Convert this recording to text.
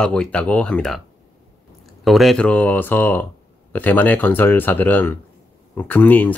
있다고 합니다. 올해 들어서 대만의 건설사들은 금리